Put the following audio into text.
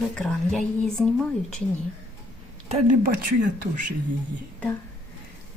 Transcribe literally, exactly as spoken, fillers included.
Екран. Я її знімаю чи ні? Та не бачу я теж її. Да.